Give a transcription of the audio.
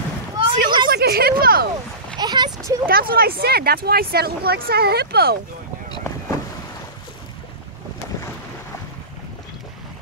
See, it looks like a hippo. It has two. That's what I said. That's why I said it looked like a hippo.